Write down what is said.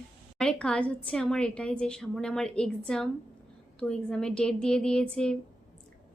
আরে কাজ হচ্ছে আমার এটাই যে সামনে আমার এক্সাম, তো এক্সামের ডেট দিয়ে দিয়েছে।